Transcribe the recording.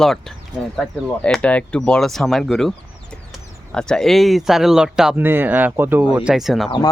লট। হ্যাঁ, চারটে লট। এটা একটু বড় সামার গরু। আচ্ছা, এই চারের লটটা আপনি কত চাইছেন আপনি?